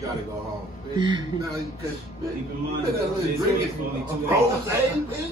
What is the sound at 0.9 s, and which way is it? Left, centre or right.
Speech, centre.